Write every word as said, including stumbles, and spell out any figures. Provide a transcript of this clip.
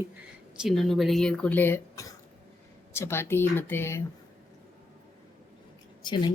ಚಿನ್ನನು ಬೆಳಿಗ್ಗೆ ಎದ್ದ ಕೂಡಲೇ ಚಪಾತಿ ಮತ್ತು ಚೆನ್ನಾಗಿ.